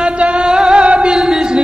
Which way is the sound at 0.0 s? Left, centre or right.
Right.